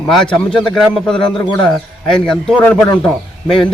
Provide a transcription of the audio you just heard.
మా చమ్మచింత గ్రామ ప్రజలందరూ కూడా ఆయనకి ఎంతో రుణపడి ఉంటాం. మేము.